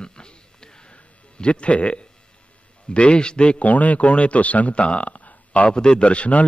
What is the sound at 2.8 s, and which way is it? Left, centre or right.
Speech, left.